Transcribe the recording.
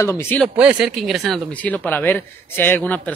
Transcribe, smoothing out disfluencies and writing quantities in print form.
Al domicilio, puede ser que ingresen al domicilio para ver si hay alguna persona.